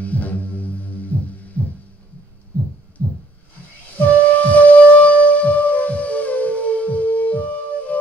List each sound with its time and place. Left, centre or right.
0.0 s music: left
1.1 s heart sounds: left
3.9 s music: left